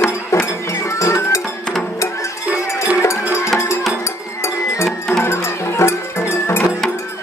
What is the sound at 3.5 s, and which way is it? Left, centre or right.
Music, left.